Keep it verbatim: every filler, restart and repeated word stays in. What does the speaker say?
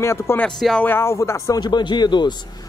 Comercial é alvo da ação de bandidos.